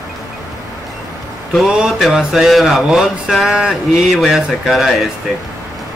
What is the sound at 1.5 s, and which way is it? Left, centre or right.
Speech, centre.